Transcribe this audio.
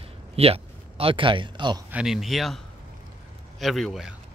Yeah, okay. Oh, and in here, everywhere.